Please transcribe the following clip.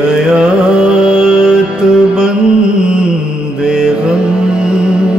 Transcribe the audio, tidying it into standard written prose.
हयात बंदे गम।